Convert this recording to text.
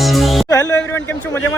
Hello everyone, કેમ છો? મજામાં?